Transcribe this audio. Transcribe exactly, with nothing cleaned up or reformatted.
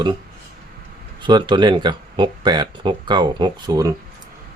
นย์ ส่วนตัวเน้นก็หกแปดหกเก้าหกศูนย์